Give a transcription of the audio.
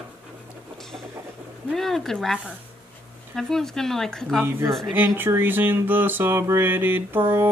You're not a good rapper. Everyone's gonna like click off of this Leave your video. entries in the subreddit, bro.